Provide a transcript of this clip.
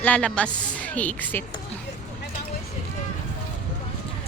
Lalabas, i-exit.